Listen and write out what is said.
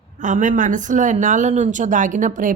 ఆమె మనసులో ఎన్నాళ్ళ నుంచో దాగిన ప్రేమ.